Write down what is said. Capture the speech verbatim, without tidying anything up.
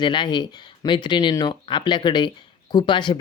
आहे. मैत्रिणींनो, आपल्याकडे खूप असे.